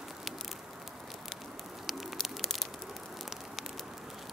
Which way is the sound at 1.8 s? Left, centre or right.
Centre.